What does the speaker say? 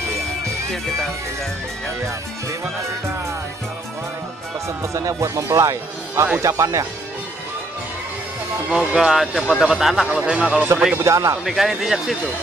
Itu yang kita harus hindari. Ya. Iya. Terima kasih, Tan. Pesan-pesannya buat mempelai, ucapannya. Semoga cepat dapat anak kalau saya mah, kalau cepat dapat anak. Pernikahan intinya ke situ.